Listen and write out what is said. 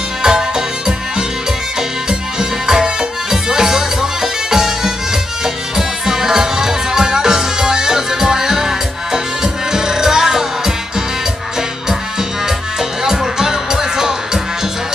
Eso, eso, eso. Vamos a bailar eso, caballeros y caballeros. Allá por Pánuco, eso.